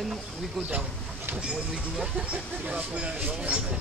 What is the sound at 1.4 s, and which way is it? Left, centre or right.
Speech, centre.